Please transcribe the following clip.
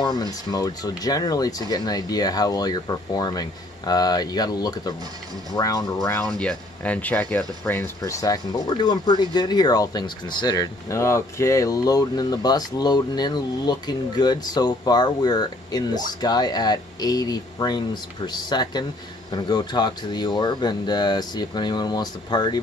Performance mode. So generally, to get an idea how well you're performing, you got to look at the ground around you and check out the frames per second. But we're doing pretty good here, all things considered. Okay, loading in the bus, loading in, looking good so far. We're in the sky at 80 frames per second. Gonna go talk to the orb and see if anyone wants to party.